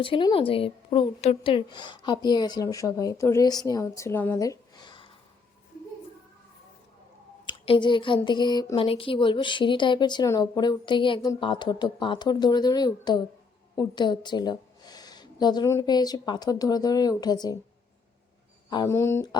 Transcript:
ছিল না যে পুরো উঠতে উঠতে হাঁপিয়ে গেছিলাম সবাই, তো রেস্ট নেওয়া হচ্ছিলো আমাদের। এই যে এখান থেকে মানে কি বলবো, সিঁড়ি টাইপের ছিল না, ওপরে উঠতে গিয়ে একদম পাথর, তো পাথর ধরে ধরে উঠতে হচ্ছিলো। যতটুকু পেরেছি পাথর ধরে ধরে উঠেছি। আর।